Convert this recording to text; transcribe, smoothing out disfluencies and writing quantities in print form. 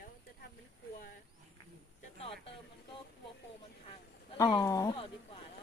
จะทำเป็นครัว จะต่อเติมมันก็กลัวโครงมันพังก็เลย อ๋อ ออกดีกว่าแล้ว